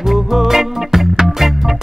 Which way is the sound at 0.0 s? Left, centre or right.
Centre.